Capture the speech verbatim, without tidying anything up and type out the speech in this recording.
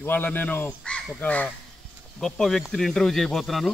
ఇవాళ నేను ఒక గొప్ప వ్యక్తిని ఇంటర్వ్యూ చేయబోతున్నాను.